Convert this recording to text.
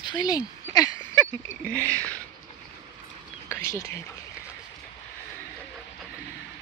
Frühling. Kuschelteddy.